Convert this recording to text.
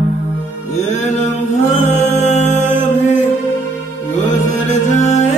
ये लम्हा भी गुजर जाए।